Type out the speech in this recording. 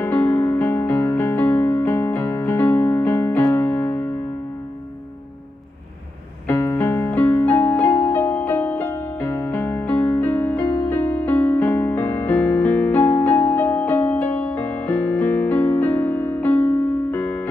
(no speech)